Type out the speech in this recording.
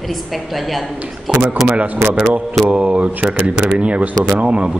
Rispetto agli adulti. Come la scuola Perotto cerca di prevenire questo fenomeno?